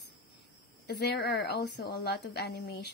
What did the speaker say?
There are also a lot of animations.